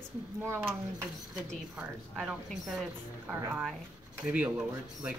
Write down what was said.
It's more along the D part. I don't think that it's our I. Maybe a lower, like.